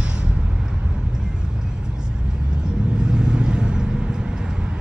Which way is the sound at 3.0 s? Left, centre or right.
Centre.